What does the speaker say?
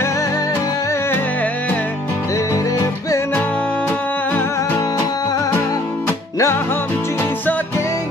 तेरे बिना ना हम जी सकेंगे।